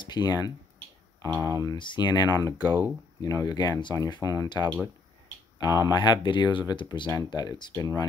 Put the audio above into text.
ESPN, CNN on the go. You know, again, it's on your phone, tablet. I have videos of it to present that it's been running.